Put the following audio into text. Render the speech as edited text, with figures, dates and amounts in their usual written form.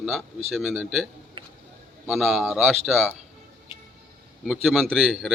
విషయం ఏంటంటే, మన రాష్ట్ర ముఖ్యమంత్రి.